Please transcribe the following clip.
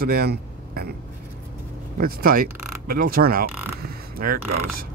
It in, and it's tight, but it'll turn out. There it goes.